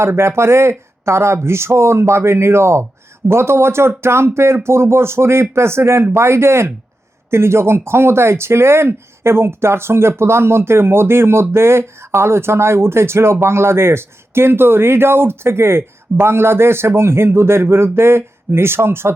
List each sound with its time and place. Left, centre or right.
0.0 s speech: right